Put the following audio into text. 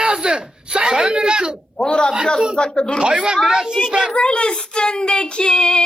Yazdı. Sana ne lan? Onur abi biraz uzakta dur. Hayvan biraz sus lan. Güzel üstündeki.